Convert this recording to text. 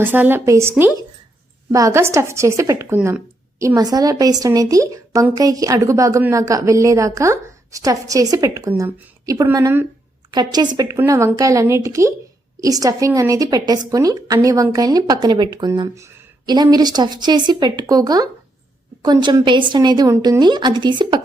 మసాలా పేస్ట్ని బాగా స్టఫ్ చేసి పెట్టుకుందాం. ఈ మసాలా పేస్ట్ అనేది వంకాయకి అడుగు భాగం దాకా వెళ్ళేదాకా స్టఫ్ చేసి పెట్టుకుందాం. ఇప్పుడు మనం కట్ చేసి పెట్టుకున్న వంకాయలన్నిటికీ ఈ స్టఫింగ్ అనేది పెట్టేసుకుని అన్ని వంకాయల్ని పక్కన పెట్టుకుందాం. ఇలా మీరు స్టఫ్ చేసి పెట్టుకోగా కొంచెం పేస్ట్ అనేది ఉంటుంది, అది తీసి పక్కన.